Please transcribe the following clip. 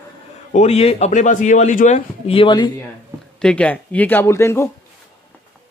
और ये अपने पास ये वाली जो है, ये वाली, ठीक है, ये क्या बोलते हैं इनको?